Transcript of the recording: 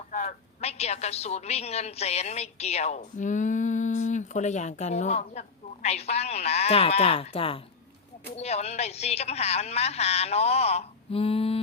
ไม่เกี่ยวกับสูตรวิ่งเงินแสนไม่เกี่ยว อืมคนละอย่างกันเนาะ เรื่องสูตรให้ฟังนะ จ้าจ้าจ้า ที่เลี้ยวมันได้ซีกับหามันมาหาเนาะ อืม